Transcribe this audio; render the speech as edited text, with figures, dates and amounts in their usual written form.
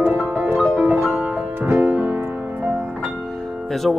There's always